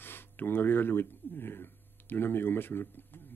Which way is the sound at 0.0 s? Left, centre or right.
Left.